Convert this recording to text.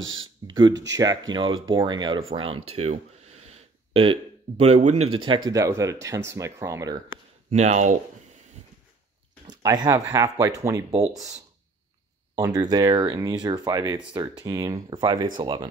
Good to check, you know, I was boring out of round two. But I wouldn't have detected that without a tenths micrometer. Now, I have half by 20 bolts under there, and these are 5/8 13 or 5/8 11.